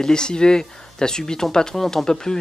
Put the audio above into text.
Lessivé, t'as subi ton patron, t'en peux plus.